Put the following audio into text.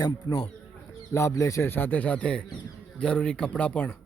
કેમ્પનો લાભ લેશે, સાથે સાથે જરૂરી કપડાં પણ.